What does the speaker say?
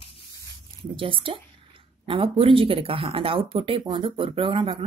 இது ஜஸ்ட்டு நம்ம புரிஞ்சுக்கிறதுக்காக அந்த அவுட்புட்டை இப்போ வந்து ஒரு ப்ரோக்ராம் பார்க்கணும்.